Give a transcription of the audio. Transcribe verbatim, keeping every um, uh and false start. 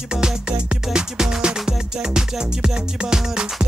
Jack, jack, jack your body, jack, jack, jack, jack your body.